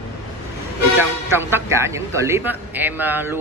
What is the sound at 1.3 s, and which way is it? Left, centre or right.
A man's voice, centre.